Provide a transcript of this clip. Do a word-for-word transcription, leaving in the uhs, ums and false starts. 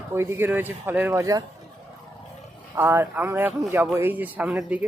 ওইদিকে রয়েছে ফলের বাজার। আর আমরা এখন যাব এই যে সামনের দিকে।